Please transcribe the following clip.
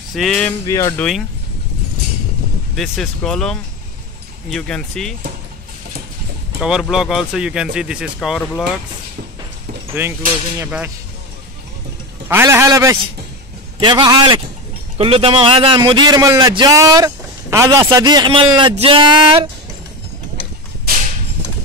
Same we are doing. This is column, you can see. Cover block also you can see, this is cover blocks. Doing closing a bash. هلا هلا باش، كيف حالك؟ كله تمام. هذا المدير مال النجار، هذا صديق مال النجار.